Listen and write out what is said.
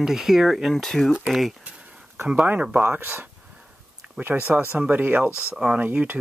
Into here, into a combiner box, which I saw somebody else on a YouTube